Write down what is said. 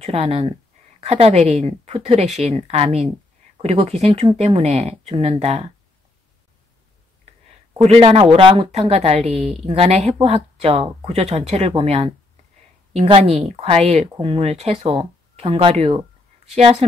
추출하는 카다베린, 푸트레신, 아민, 그리고 기생충 때문에 죽는다. 고릴라나 오랑우탄과 달리 인간의 해부학적 구조 전체를 보면 인간이 과일, 곡물, 채소, 견과류, 씨앗을